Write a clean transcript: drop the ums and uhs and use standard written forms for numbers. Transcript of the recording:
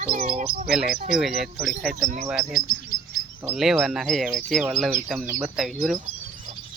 તો વહેલા થઈ જાય, થોડી ખાઈ તમને વાર છે તો લેવાના છે. હવે કેવા લવી તમને બતાવી, બરોબર.